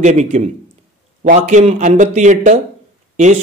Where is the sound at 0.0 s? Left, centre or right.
Right.